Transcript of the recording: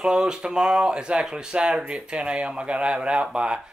Closed tomorrow. It's actually Saturday at 10 a.m. I got to have it out by.